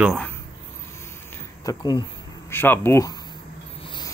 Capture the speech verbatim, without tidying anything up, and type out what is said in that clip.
Tá com chabu.